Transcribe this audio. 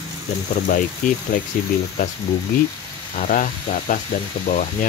Dan perbaiki fleksibilitas bugi arah ke atas dan ke bawahnya.